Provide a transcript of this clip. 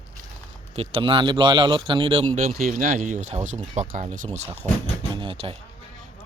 ปิดตำนานเรียบร้อยแล้วรถคันนี้เดิมทีน่าจะอยู่แถวสมุทรปราการหรือสมุทรสาครไม่แน่ใจ